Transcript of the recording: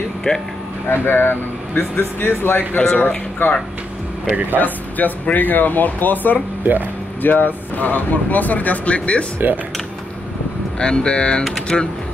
Okay. And then this key is like How does it work? A car. Like a car? Just bring more closer. Yeah. Just more closer. Just click this. Yeah. And then turn.